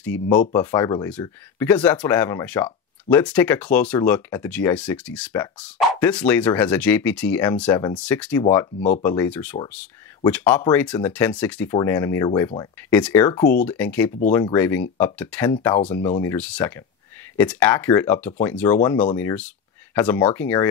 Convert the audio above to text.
MOPA fiber laser because that's what I have in my shop. Let's take a closer look at the GI60 specs. This laser has a JPT M7 60-watt MOPA laser source, which operates in the 1064 nanometer wavelength. It's air-cooled and capable of engraving up to 10,000 millimeters a second. It's accurate up to 0.01 millimeters, has a marking area